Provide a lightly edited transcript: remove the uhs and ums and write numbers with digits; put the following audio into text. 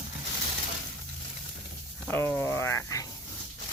โอ้ย